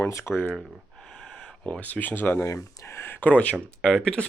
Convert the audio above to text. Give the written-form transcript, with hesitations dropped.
Японської, ось, вічно-зеленої. Коротше, пітус.